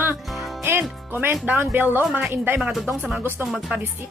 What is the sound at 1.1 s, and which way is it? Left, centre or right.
Speech, right.